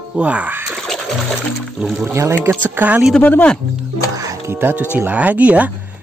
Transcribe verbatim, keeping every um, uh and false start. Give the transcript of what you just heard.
Wah, lumpurnya lengket sekali teman-teman. Wah, kita cuci lagi ya.